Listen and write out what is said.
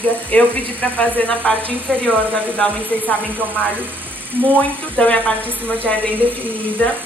Eu pedi pra fazer na parte inferior do abdômen, vocês sabem que eu malho muito, então minha parte de cima já é bem definida.